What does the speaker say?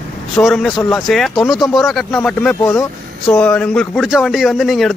ஷோரூம்னே சொல்லலாம். சரி, 99 ரூபா கட்டினா மட்டுமே போதும். ஸோ உங்களுக்கு பிடிச்ச வண்டி வந்து நீங்கள் எடுத்து.